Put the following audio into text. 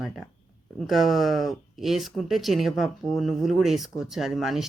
ఇంకా వేసుకుంటే శనగపప్పు, నువ్వులు కూడా వేసుకోవచ్చు, అది మన.